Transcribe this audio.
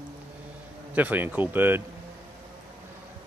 Definitely a cool bird.